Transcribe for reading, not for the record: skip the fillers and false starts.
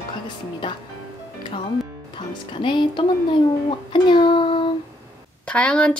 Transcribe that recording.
하겠습니다. 그럼 다음 시간에 또 만나요. 안녕! 다양한